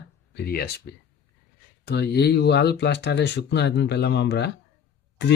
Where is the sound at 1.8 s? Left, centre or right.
Left.